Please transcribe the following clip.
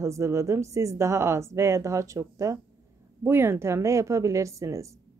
Hazırladım. Siz daha az veya daha çok da bu yöntemle yapabilirsiniz.